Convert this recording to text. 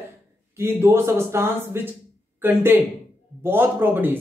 कि दो substance which contain both properties.